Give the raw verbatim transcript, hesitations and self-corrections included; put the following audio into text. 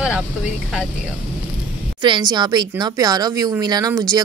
और आपको भी दिखाती हूँ। फ्रेंड्स यहाँ पे इतना प्यारा व्यू मिला ना मुझे।